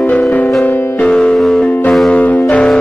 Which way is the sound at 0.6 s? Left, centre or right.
Left.